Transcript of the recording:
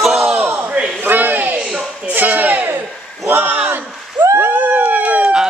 4, 3, 2, 1.